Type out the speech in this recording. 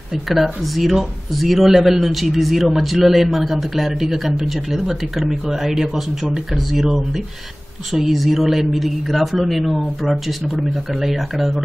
ఇక్కడ zero level నుంచి ఇది జీరో మధ్యలో లైన్ మనకు అంత క్లారిటీగా కనిపించట్లేదు, బట్ ఇక్కడ మీకు ఐడియా కోసం చూడండి, ఇక్కడ జీరో ఉంది. సో ఈ జీరో లైన్ మీద ఈ గ్రాఫ్లో నేను ప్లాట్ చేసినప్పుడు మీకు అక్కడ కూడా.